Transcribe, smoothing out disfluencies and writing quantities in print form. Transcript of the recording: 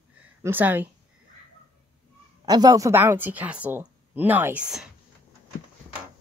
I'm sorry. I vote for Bouncy Castle. Nice.